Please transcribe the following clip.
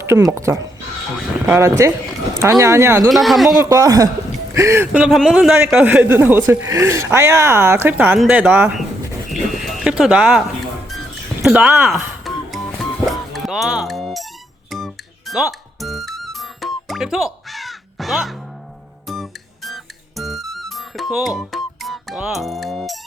좀 먹자. 알았지? 아니야, 아니야. 누나 밥 먹을 거야. 누나 밥 먹는다니까 왜 누나 옷을. 아야, 크립토 안 돼, 놔. 크립토 놔. 놔. 놔. 놔. 크립토. 놔. 크립토. 놔.